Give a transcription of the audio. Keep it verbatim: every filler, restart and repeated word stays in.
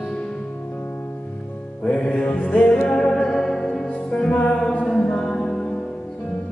Where hills they rise for miles and miles.